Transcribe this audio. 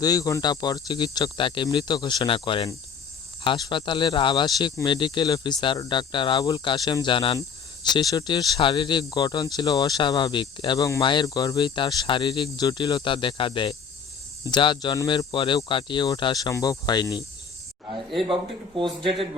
2 ঘণ্টা পর চিকিৎসক তাকে মৃত ঘোষণা করেন। হাসপাতালের আবাসিক medical officer doctor Abul Kashem জানান, শিশুটির শারীরিক গঠন ছিল অস্বাভাবিক এবং মায়ের গর্ভেই তার শারীরিক জটিলতা দেখা দেয়, যা জন্মের পরেও কাটিয়ে ওঠা সম্ভব হয়নি। আর এই বাবুটি একটু পোস্ট ডেটেড।